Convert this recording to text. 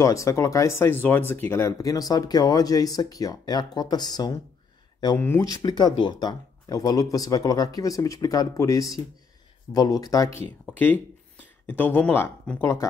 Odds, você vai colocar essas odds aqui, galera. Pra quem não sabe o que é odd, é isso aqui, ó. É a cotação, é o multiplicador, tá? É o valor que você vai colocar aqui, vai ser multiplicado por esse valor que tá aqui, ok? Então vamos lá, vamos colocar.